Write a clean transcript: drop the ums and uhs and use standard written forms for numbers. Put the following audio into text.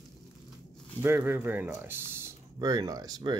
Very, very, very nice. Very nice. Very